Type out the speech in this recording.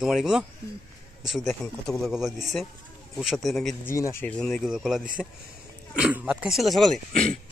তোমার এগুলো? দর্শক দেখেন কতগুলো গলা দিচ্ছে, ওর সাথে নাকি জিন আসে, এর জন্য এগুলো গলা দিচ্ছে। ভাত খাইছিল সকালে?